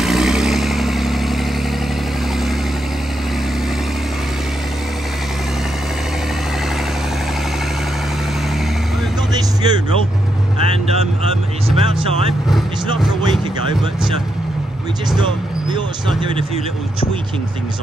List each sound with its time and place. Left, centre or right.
0.0 s vehicle: centre
9.3 s music: centre
11.8 s music: centre